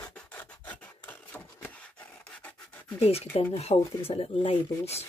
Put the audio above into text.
And these could then hold things like little labels.